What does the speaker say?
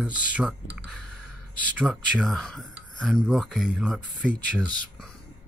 Structure and rocky like features.